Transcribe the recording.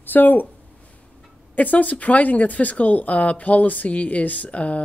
So it's not surprising that fiscal policy is